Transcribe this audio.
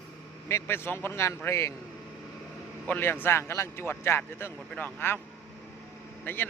มิกไปสองผลงานเพลง คนเลี้ยงช้างกำลังจวดจาดอยู่เทิงหมดพี่น้อง เอ้า ได้ยิน